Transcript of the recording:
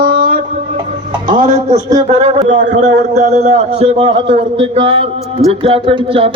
आणि कुस्ती बरोबर आखाड्यावरती आलेला अक्षय हात वरती कर. विद्यापीठ.